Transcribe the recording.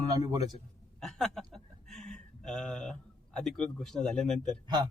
म्हणून आम्ही बोलायचं? अधिकृत घोषणा झाल्यानंतर. हा.